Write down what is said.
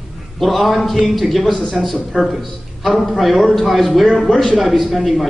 Quran came to give us a sense of purpose, how to prioritize where should I be spending my